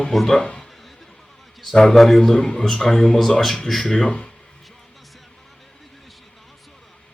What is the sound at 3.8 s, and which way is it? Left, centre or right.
Speech, centre.